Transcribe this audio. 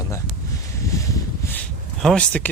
Ось такі.